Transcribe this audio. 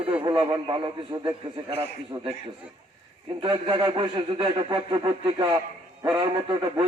পোলাপান ভালো কিছু দেখতেছে, খারাপ কিছু দেখতেছে, কিন্তু এক জায়গায় বসে যদি একটা পত্র পত্রিকা পড়ার মতো একটা বই।